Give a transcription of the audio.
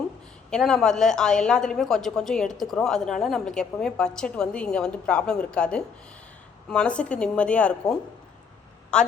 ஏன்னா நம்ம அதில் எல்லாத்துலேயுமே கொஞ்சம் கொஞ்சம் எடுத்துக்கிறோம். அதனால நம்மளுக்கு எப்போவுமே பட்ஜெட் வந்து இங்கே வந்து ப்ராப்ளம் இருக்காது, மனசுக்கு நிம்மதியாக இருக்கும்.